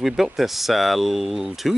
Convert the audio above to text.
We built this 2